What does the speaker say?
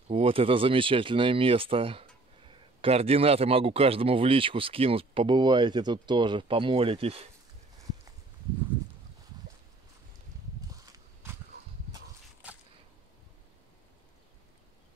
Вот это замечательное место. Координаты могу каждому в личку скинуть. Побываете тут тоже, помолитесь.